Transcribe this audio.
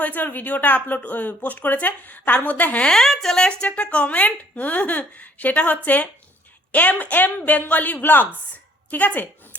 হয়েছে, ওর ভিডিওটা upload post করেছে, তার মধ্যে হ্যাঁ চলে এসছে একটা কমেন্ট, সেটা হচ্ছে MM Bengali vlogs, ঠিক আছে?